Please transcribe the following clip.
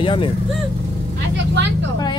Yane. ¿Hace cuánto?